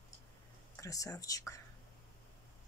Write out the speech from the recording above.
Красавчик.